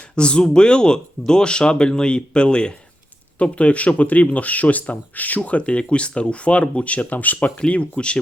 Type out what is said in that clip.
Зубило до шабельної пили. Тобто, якщо потрібно щось там щухати, якусь стару фарбу, чи там шпаклівку, чи